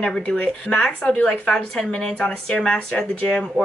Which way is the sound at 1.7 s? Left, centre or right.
Centre.